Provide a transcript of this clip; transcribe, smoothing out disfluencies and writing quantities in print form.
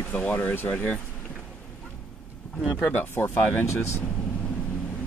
The water is right here. Probably about 4 or 5 inches.